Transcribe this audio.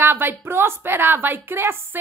Vai prosperar, vai crescer.